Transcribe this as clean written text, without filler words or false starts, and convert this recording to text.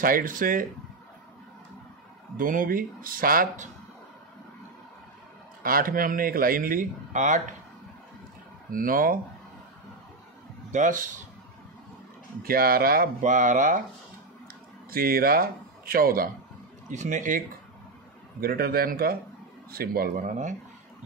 Side से दोनों भी 7 8 में हमने एक लाइन ली, 8 9 10 11 12 13 14, इसमें एक ग्रेटर देन का सिंबल बनाना है।